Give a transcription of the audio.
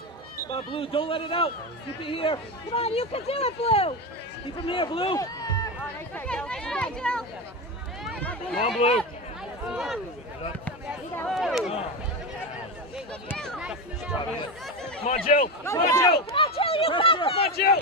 Come on, Blue, don't let it out. Keep it here. Come on, you can do it, Blue. Keep him here, Blue. Okay, nice try, Jill. Come on, Blue. Come on, Jill. Come on, Jill. Come on, Jill, you got Come on, Jill.